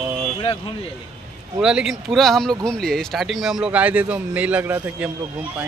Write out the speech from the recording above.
पूरा घूम लिया। पूरा, लेकिन पूरा हम लोग घूम लिए। स्टार्टिंग में हम लोग आए थे तो नहीं लग रहा था कि हम लोग घूम पाएंगे।